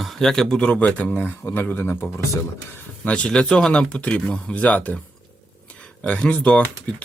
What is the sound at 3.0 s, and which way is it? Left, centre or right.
Speech, left.